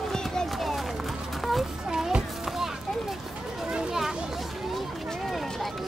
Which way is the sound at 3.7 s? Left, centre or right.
Centre.